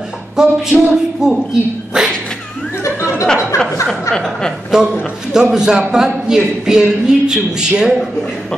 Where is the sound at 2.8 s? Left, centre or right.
Left.